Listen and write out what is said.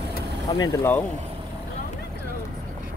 អត់មានដលង។